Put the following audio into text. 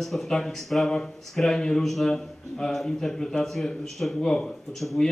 W takich sprawach skrajnie różne interpretacje szczegółowe. Potrzebujemy